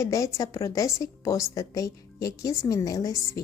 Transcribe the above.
Йдеться про 10 постатей, які змінили світ.